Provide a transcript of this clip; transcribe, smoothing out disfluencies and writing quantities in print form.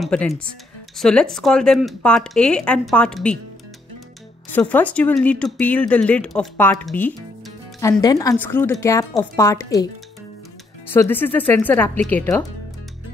Components. So let's call them part A and part B. So first you will need to peel the lid of part B and then unscrew the cap of part A. So this is the sensor applicator.